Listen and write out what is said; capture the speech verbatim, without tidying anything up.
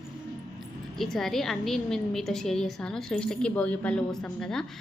ఈసారి అన్నీ నేను మీతో షేర్ చేస్తాను. శ్రేష్టకి భోగి పళ్ళు పోస్తాం కదా.